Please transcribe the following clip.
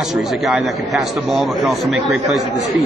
He's a guy that can pass the ball but can also make great plays with his feet.